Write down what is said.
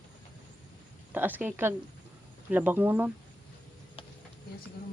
Taas kay kag labangonon. Kaya siguro.